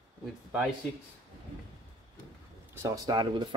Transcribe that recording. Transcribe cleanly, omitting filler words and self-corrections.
With the basics. So I started with a